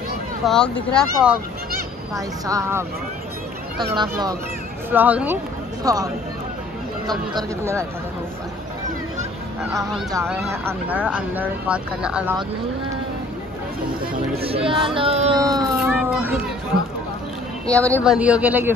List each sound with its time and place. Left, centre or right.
0.5 s speech: centre
2.1 s speech: centre
3.9 s speech: centre
7.1 s speech: centre
10.1 s speech: centre
14.4 s speech: centre
15.6 s a sound: centre
17.6 s speech: centre